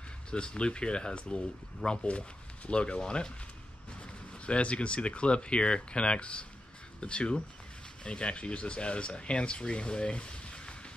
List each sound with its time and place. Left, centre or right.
0.3 s speech: left
4.5 s speech: left